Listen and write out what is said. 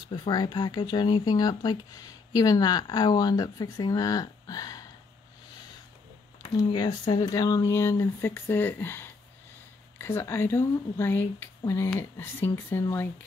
Before I package anything up. Like, even that, I will end up fixing that. I guess set it down on the end and fix it, because I don't like when it sinks in like